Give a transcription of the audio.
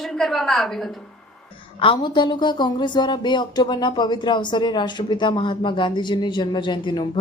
કરવામાં આવ્યું હતું. આમોદ તાલુકા કોંગ્રેસ દ્વારા 2 ઓક્ટોબરના પવિત્ર અવસરે રાષ્ટ્રપિતા મહાત્મા ગાંધીજીની જન્મજયંતિનું.